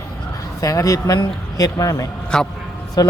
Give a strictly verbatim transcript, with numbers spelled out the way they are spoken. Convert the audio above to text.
แสงอาทิตย์มันเฮ็ดมาไหม ครับ โซ